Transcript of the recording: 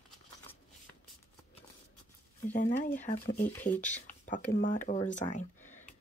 And then now you have an 8-page pocket mod or zine.